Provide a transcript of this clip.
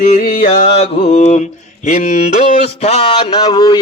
ಸಿರಿಯಾಗು, ಹಿಂದೂಸ್ಥಾನವು.